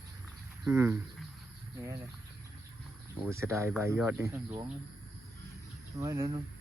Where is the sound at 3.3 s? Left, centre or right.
Centre.